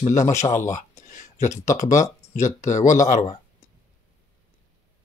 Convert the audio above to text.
الله ما شاء الله، جات مثقبه، جات ولا أروع.